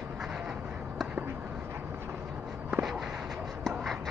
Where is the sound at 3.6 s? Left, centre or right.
Centre.